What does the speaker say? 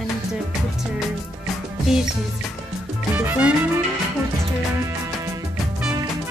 And put pieces and then put.